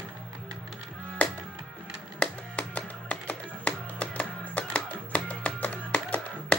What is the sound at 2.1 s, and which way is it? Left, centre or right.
Music, left.